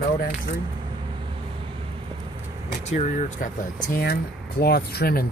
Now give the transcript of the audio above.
Remote entry. Interior, it's got the tan cloth trim.